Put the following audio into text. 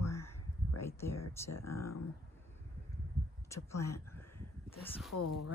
Right there to plant this hole.